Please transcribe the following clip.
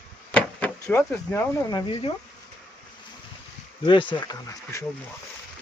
Що ти зняв на відео? Дивися, яка у нас пішов мох.